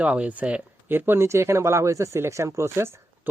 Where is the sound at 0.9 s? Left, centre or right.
Right.